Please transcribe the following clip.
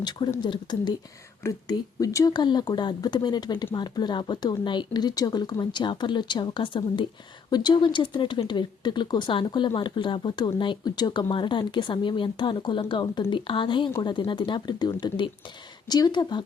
పెంచుకోవడం జరుగుతుంది. వృత్తి ఉద్యోగాల్లో కూడా అద్భుతమైనటువంటి మార్పులు రాబోతూ ఉన్నాయి. నిరుద్యోగులకు మంచి ఆఫర్లు వచ్చే అవకాశం ఉంది. ఉద్యోగం చేస్తున్నటువంటి వ్యక్తులకు సానుకూల మార్పులు రాబోతూ ఉన్నాయి. ఉద్యోగం మారడానికి సమయం ఎంతో అనుకూలంగా ఉంటుంది. ఆదాయం కూడా దినదినాభివృద్ధి ఉంటుంది. జీవిత.